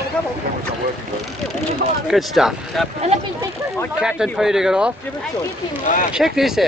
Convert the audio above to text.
Good stuff. Captain Peter got off. Check this out.